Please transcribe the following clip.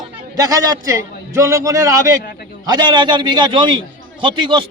দেখা যাচ্ছে জনগণের আবেগ, হাজার হাজার বিঘা জমি ক্ষতিগ্রস্ত।